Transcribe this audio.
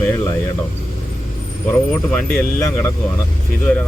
മേളിലായി കേട്ടോ. പുറകോട്ട് വണ്ടി എല്ലാം കിടക്കുവാണ്. പക്ഷെ ഇതുവരെ.